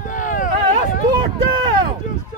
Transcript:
Hey, that's 4th down.